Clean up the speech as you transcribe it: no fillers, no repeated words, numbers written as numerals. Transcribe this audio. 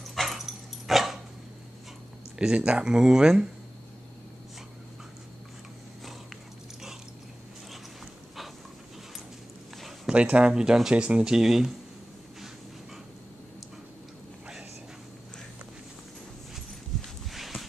Is it not moving? Playtime, you done chasing the TV?